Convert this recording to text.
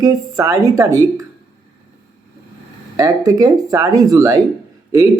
4 তারিখ, 1 থেকে 4 জুলাই এই।